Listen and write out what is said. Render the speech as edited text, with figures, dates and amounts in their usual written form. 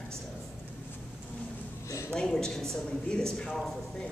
Of that language can suddenly be this powerful thing.